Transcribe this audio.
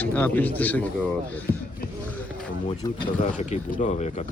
A, 5 dyszek. Mogę oddać. To młodziutka, zobacz jakiej budowy, jaka.